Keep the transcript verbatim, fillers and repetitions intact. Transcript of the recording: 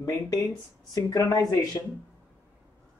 Maintains synchronization.